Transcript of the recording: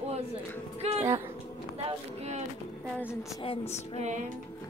Was a good. Yeah. That was a good. That was intense, bro. Game.